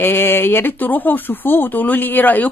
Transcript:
يا ريت تروحوا وتشوفوه وتقولوا لي إيه رأيكم.